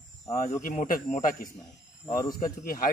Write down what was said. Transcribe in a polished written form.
जो कि मोटा मोटा किस्म है और उसका चूँकि हाइट।